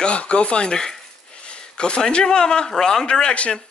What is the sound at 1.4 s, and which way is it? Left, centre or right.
A man's voice, left.